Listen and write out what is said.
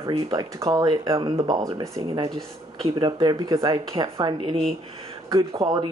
You'd like to call it, and the balls are missing, and I just keep it up there because I can't find any good quality.